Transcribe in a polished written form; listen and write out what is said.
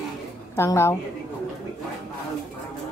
Khăn đâu?